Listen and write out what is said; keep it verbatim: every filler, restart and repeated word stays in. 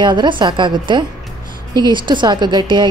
ಆದರೆ ಸಾಕಾಗುತ್ತೆ. ಈಗ ಇಷ್ಟು ಸಾಕು ಗಟ್ಟಿಯಾಗಿ.